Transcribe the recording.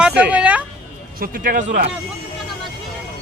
কত করে? 70 টাকা জোড়া।